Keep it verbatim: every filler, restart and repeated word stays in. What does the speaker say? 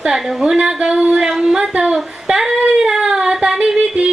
తనువున గౌరమ్మతో తరలిరా తనివి.